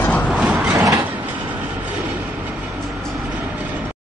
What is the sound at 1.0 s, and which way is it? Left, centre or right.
Train, right.